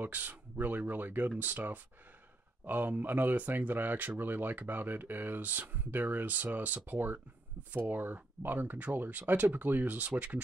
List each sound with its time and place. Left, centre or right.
0.0 s speech: right